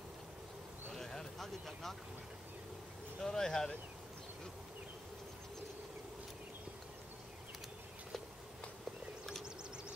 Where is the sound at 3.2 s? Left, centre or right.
Centre.